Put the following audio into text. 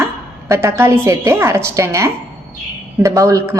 இப்போ தக்காளி சேர்த்து அரைச்சிட்டேங்க. இந்த பவுலுக்கு.